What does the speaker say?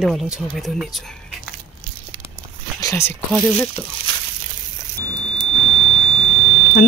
Deuh a lo chho ve dawn nih chu a thlasik khua deuh hlek tawh.